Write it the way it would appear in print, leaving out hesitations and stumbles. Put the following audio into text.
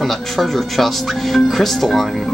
From that treasure chest, Crystalline.